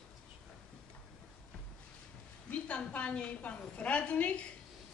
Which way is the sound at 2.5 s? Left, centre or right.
Left.